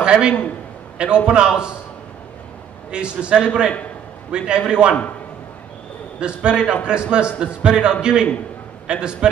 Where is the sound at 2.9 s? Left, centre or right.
Centre.